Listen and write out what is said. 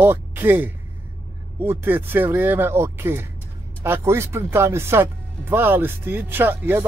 Ok. UTC vrijeme, ok. Ako isprintam i sad dva listića, jedan